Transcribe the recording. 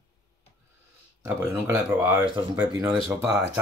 Ah, pues yo nunca la he probado. Esto es un pepino de sopa.